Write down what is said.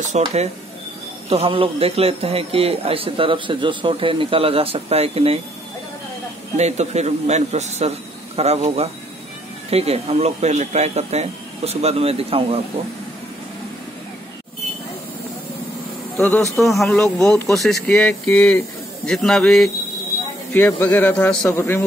Short है, तो हम लोग देख लेते हैं कि ऐसी तरफ से जो शॉर्ट है निकाला जा सकता है कि नहीं, नहीं तो फिर मेन प्रोसेसर खराब होगा। ठीक है, हम लोग पहले ट्राई करते हैं, उसके बाद मैं दिखाऊंगा आपको। तो दोस्तों हम लोग बहुत कोशिश किए कि जितना भी पीएफ वगैरह था सब रिमूव।